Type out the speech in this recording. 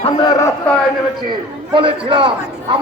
আমরা রাস্তায় নেমেছি, বলেছিলাম।